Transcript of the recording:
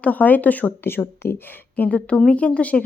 হয়তো সত্যি সত্যি, কিন্তু তুমি কিন্তু।